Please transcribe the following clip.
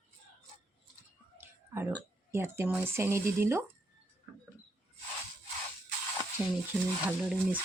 আৰু ইয়াতে মই চেনি দি দিলোঁ। চেনিখিনি ভালদৰে মিক্স।